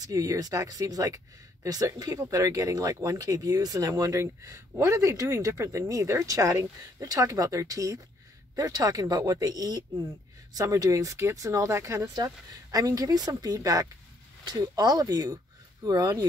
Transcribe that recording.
Few years back, it seems like there's certain people that are getting like 1K views, and I'm wondering, what are they doing different than me? They're chatting, they're talking about their teeth, they're talking about what they eat, and some are doing skits and all that kind of stuff. I mean, giving some feedback to all of you who are on